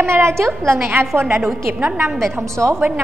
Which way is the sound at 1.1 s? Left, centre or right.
Right.